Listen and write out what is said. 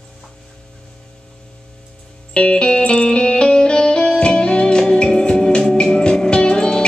(no speech)